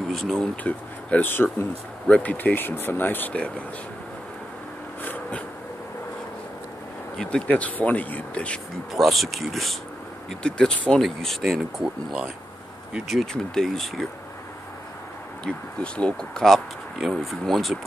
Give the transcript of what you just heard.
Was known to had a certain reputation for knife stabbings. You think that's funny, you prosecutors? You think that's funny, you stand in court and lie? Your judgment day is here. This local cop, you know, if he winds up